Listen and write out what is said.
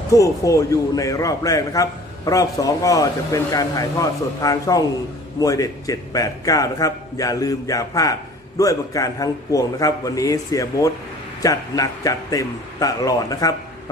2 4U ในรอบแรกนะครับ รอบ 2 ก็จะเป็นการถ่ายทอดสดทางช่องมวยเด็ด 789 นะครับ อย่าลืมอย่าพลาดด้วยประการทั้งปวงนะครับ วันนี้เสี่ยโบ๊ทจัดหนักจัดเต็มตลอดนะครับ